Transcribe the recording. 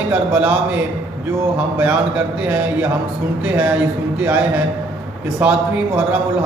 Karbala में जो हम बयान करते हैं, ये हम सुनते हैं, ये सुनते आए हैं कि 7वीं मुहर्रम।